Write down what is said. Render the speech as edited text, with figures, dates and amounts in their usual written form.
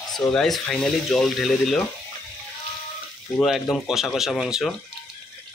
So guys finally জল ঢেলে দিল, পুরো একদম কষা কষা মাংস।